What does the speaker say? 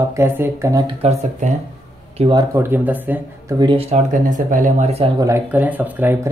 आप कैसे कनेक्ट कर सकते हैं QR code की मदद से। तो वीडियो स्टार्ट करने से पहले हमारे चैनल को लाइक करें, सब्सक्राइब करें।